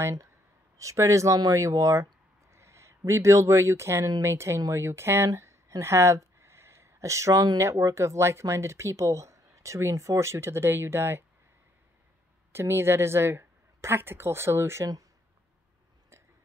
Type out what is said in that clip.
Spread Islam where you are, rebuild where you can and maintain where you can, and have a strong network of like-minded people to reinforce you to the day you die. To me, that is a practical solution.